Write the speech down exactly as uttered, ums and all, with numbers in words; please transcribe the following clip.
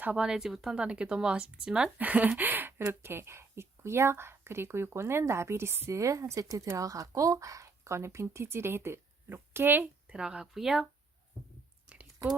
담아내지 못한다는 게 너무 아쉽지만 이렇게 있고요. 그리고 이거는 나비리스 한 세트 들어가고 이거는 빈티지 레드 이렇게 들어가고요. 그리고